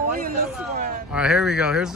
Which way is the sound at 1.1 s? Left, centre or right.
Centre.